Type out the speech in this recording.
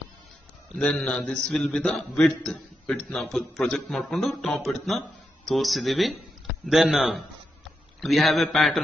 Then this will be the width. Width ನ project ಮಾಡ್ಕೊಂಡು top width ನ ತೋರಿಸಿದೀವಿ. Then we have a pattern.